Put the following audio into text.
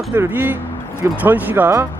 들이 지금 전시가.